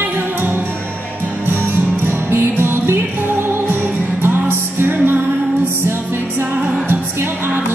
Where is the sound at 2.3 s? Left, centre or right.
Right.